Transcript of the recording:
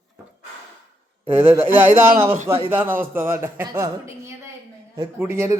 ഇതാണ് അവസ്ഥ, ഇതാണ് അവസ്ഥ. കുടുങ്ങിയതായിരുന്നു. കുടുങ്ങിയ.